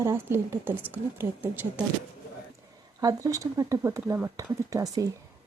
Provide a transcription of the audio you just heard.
రాశులు ఏంటో తెలుసుకునే ప్రయత్నం చేద్దాం. అదృష్టం పట్టబోతున్న మొట్టమొదటి రాశి.